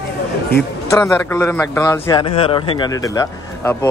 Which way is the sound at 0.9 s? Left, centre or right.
Centre.